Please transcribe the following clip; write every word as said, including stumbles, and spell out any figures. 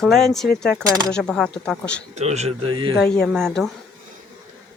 Клен цвіте, клен дуже багато також Тоже дає. Дає меду.